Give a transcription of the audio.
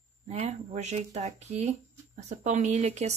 Né? Vou ajeitar aqui essa palmilha aqui.